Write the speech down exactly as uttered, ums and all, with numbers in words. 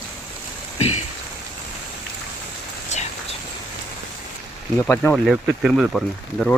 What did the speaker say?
இங்கே பார்த்தீங்கன்னா ஒரு லெஃப்ட்டு திரும்புது பாருங்கள் இந்த ரோடு.